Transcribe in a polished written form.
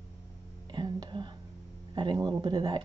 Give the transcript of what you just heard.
And adding a little bit of that